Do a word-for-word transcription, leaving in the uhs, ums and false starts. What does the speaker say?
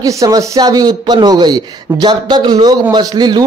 की समस्या भी उत्पन्न हो गई। जब तक लोग मछली लूट।